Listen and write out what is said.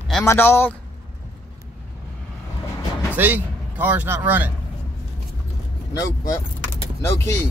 And my dog. See? Car's not running. No, well, no key.